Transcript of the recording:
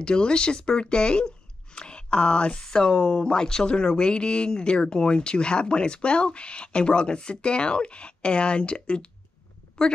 Delicious birthday. So my children are waiting. They're going to have one as well. And we're all going to sit down and we're